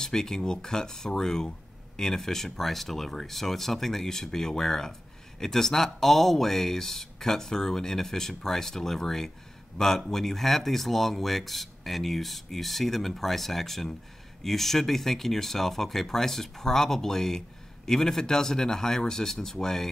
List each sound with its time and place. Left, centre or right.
0.0 s speech: centre